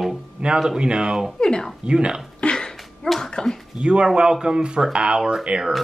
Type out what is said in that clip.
Now that we know. You know. You know. You're welcome. You are welcome for our error.